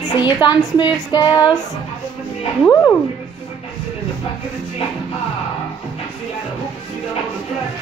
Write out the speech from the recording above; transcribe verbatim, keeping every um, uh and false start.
See your dance moves, girls. Woo!